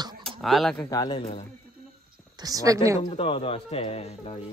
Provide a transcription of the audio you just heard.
ಹಾಲಾಕಕ್ಕೆ ಹಾಲೇ ಇಲ್ವಲ್ಲ? ತರ್ಸ್ಬೇಕು ನೀವು. ತುಂಬ್ತಾವ ಅದು ಅಷ್ಟೇ.